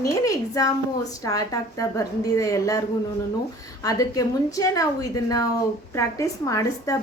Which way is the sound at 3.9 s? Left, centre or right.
Centre.